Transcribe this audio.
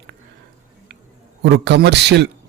ஒரு கமர்ஷியல்.